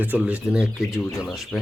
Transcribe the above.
40 দিনে 1 কেজি ওজন আসবে।